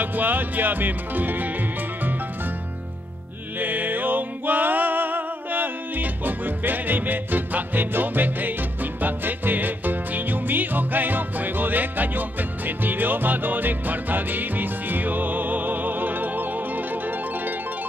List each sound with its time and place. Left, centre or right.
0.0 s music: right
3.5 s music: right